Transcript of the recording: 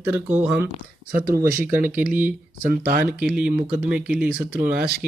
को हम शत्रु वशीकरण के लिए, संतान के लिए, मुकदमे के लिए, शत्रुनाश के।